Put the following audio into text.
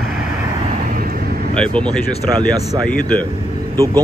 Aí vamos registrar ali a saída do